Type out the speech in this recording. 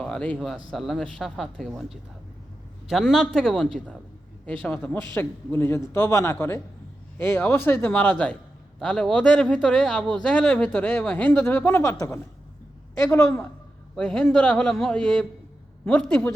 আলাইহি ওয়াসাল্লামের শাফাত থেকে বঞ্চিত হবে, জান্নাত থেকে বঞ্চিত হবে। এই সমস্ত মুশরিকগুলি যদি তওবা না করে, এই অবস্থায় যদি মারা যায়, তাহলে ওদের ভিতরে, আবু জেহেলের ভিতরে এবং হিন্দুদের ভিতরে কোনো পার্থক্য নেই। এগুলো ওই হিন্দুরা হলো মূর্তি পূজা।